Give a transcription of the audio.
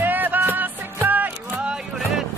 ば世界は揺れ。